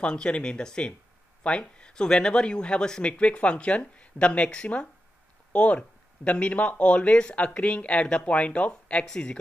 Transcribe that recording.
Function remain the same. Fine. So whenever you have a symmetric function, the maxima or the minima always occurring at the point of x is equal.